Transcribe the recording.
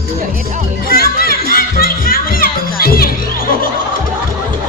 เดี๋ยวเอสออกอีก ขามาไม่ขาไม่